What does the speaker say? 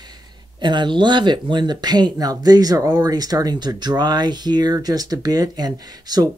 And I love it when the paint, now these are already starting to dry here just a bit. And so